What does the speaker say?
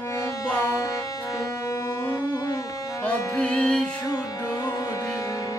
অদৃশ্য ডোরে।